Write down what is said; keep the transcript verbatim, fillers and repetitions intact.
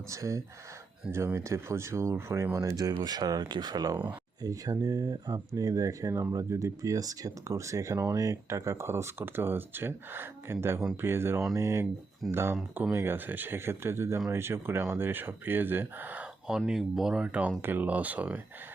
হচ্ছে জমিতে প্রচুর পরিমাণে জৈব সার আর কি ফেলাবো। এইখানে আপনি দেখেন, আমরা যদি পেঁয়াজ ক্ষেত করছি, এখানে অনেক টাকা খরচ করতে হচ্ছে, কিন্তু এখন পেঁয়াজের অনেক দাম কমে গেছে। সেক্ষেত্রে যদি আমরা হিসেব করি, আমাদের এসব পেঁয়াজে অনেক বড় একটা অঙ্কের লস হবে।